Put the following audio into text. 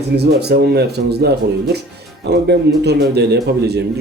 Varsa onunla yapsanız daha kolay olur. Ama ben bunu tornavidayla yapabileceğimi